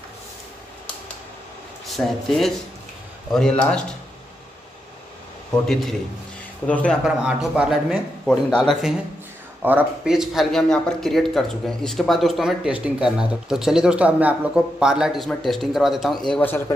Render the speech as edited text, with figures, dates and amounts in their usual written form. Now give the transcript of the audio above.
37 और ये लास्ट 43। तो दोस्तों यहाँ पर हम आठों पारलाइट में कोडिंग डाल रखे हैं और अब पेज फाइल भी हम यहाँ पर क्रिएट कर चुके हैं। इसके बाद दोस्तों हमें टेस्टिंग करना है। तो चलिए दोस्तों अब मैं आप लोग को पारलाइट इसमें टेस्टिंग करवा देता हूँ। एक बार सर्च।